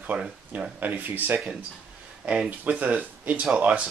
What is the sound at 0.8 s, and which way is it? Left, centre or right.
Speech, right.